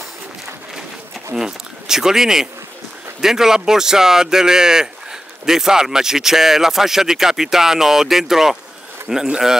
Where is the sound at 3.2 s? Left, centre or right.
Centre.